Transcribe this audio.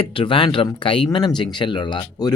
ട്രിവാൻഡ്രം കൈമനം ജംഗ്ഷനിലുള്ള ഒരു